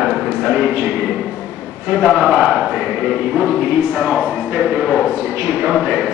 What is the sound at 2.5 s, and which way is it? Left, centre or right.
A man's voice, centre.